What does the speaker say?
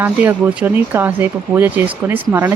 శాంతిగా కూర్చొని కాసేపు పూజ చేసుకొని స్మరణ.